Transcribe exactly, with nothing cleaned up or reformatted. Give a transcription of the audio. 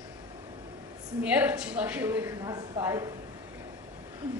Смерч уложил их на асфальт.